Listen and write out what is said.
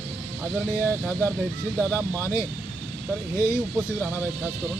आदरणीय खासदार धैर्यशील दादा माने तर हेही उपस्थित राहणार आहेत खास करून.